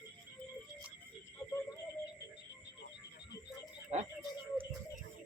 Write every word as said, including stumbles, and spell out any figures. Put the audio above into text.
Hah?